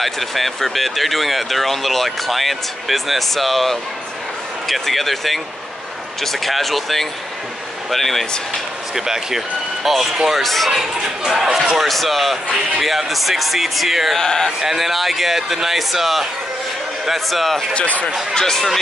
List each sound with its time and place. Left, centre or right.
0.0 s speech: centre
8.9 s speech: centre
10.7 s speech: centre
14.1 s speech: centre
14.6 s speech: centre
17.7 s speech: left
18.3 s speech: centre